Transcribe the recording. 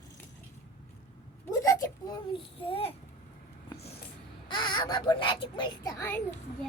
Bu da çıkmamıştı. Aa, ama bunlar çıkmıştı aynısı.